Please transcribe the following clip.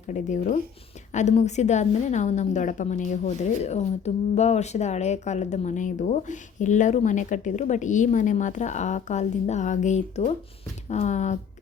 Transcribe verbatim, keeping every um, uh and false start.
ಕಡೆ ದೇವರು. ಅದು ಮುಗಿಸಿದಾದ್ಮೇಲೆ ನಾವು ನಮ್ಮ ದೊಡ್ಡಪ್ಪ ಮನೆಗೆ ಹೋದರೆ, ತುಂಬ ವರ್ಷದ ಹಳೆಯ ಕಾಲದ ಮನೆ ಇದು. ಎಲ್ಲರೂ ಮನೆ ಕಟ್ಟಿದರು, ಬಟ್ ಈ ಮನೆ ಮಾತ್ರ ಆ ಕಾಲದಿಂದ ಹಾಗೇ ಇತ್ತು.